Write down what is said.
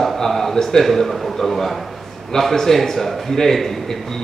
All'esterno del raccordo anulare. La presenza di reti e di